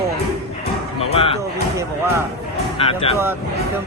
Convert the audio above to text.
บอกว่า โจพีเคบอกว่า อาจจะ เตรียมตัวเตรียม